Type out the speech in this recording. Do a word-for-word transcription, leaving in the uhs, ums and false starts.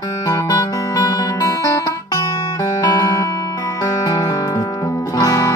(no speech)